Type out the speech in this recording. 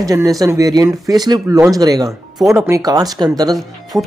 Generation variant facelift launch करेगा। Ford अपनी cars के अंदर